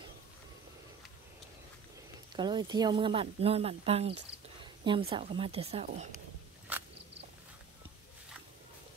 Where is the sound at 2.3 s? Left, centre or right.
Centre.